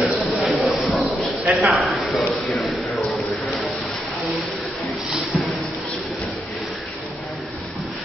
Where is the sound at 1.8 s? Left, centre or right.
Centre.